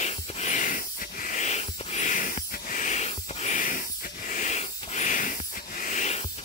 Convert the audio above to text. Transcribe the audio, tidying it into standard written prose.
(no speech)